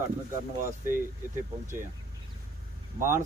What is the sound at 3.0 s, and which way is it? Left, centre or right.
Speech, right.